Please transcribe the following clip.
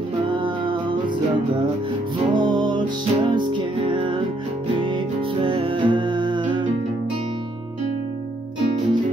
Mouths of the vultures can be fed.